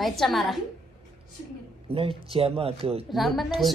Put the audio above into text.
चमारा। नै चियामा त्यो।